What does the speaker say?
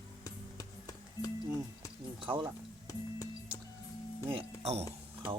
เข้าละ นี่ เอ้า เข้า